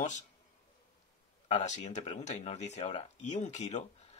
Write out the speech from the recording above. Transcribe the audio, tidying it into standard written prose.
A la siguiente pregunta y nos dice ahora, ¿y un kilo?